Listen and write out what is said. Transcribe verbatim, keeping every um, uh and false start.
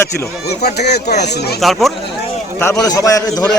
যাচ্ছিল? ওই পার থেকে এই পার আসছিল। তারপর? তারপরে সবাই আগে ধরে।